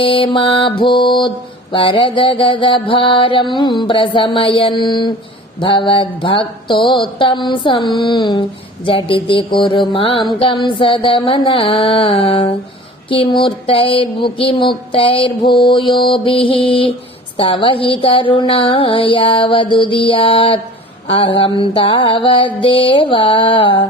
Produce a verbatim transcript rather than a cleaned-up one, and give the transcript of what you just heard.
मा भूद् वरदगदभारं प्रशमयन् भवद्भक्तोत्तंसं झटिति कुरु मां कंसदमना। किमुक्तैर् किमुक्तैर्भूयोभिः स्तव हि करुणा यावदुदीयात् अहं तावद्देवा।